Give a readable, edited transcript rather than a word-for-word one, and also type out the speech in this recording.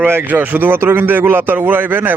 এক জোড়া শুধুমাত্র কিন্তু এগুলো আপনার উড়াইবেন।